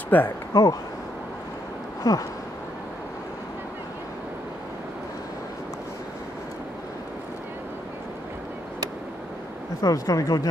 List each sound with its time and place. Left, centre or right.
0.1 s speech: left
0.5 s speech: left
2.0 s speech: left
9.8 s speech: left